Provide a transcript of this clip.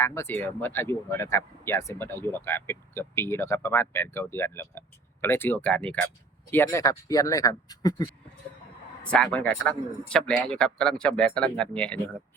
างมันสิหมดอายุแล้วนะครับ ยางสิหมดอายุแล้วก็เป็นเกือบปีแล้วครับ ประมาณ 8-9 เดือนแล้วครับ ก็เลยถือโอกาสนี้ครับ เปลี่ยนเลยครับ เปลี่ยนเลยครับ ช่างเพิ่นก็กำลังชำแหละอยู่ครับ กำลังชำแหละ กำลังงัดแงะอยู่ครับ